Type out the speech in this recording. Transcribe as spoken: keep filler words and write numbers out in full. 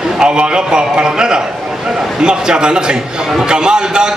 او هغه په پرده ده، مخ چاته نه ښیي. کمال دا.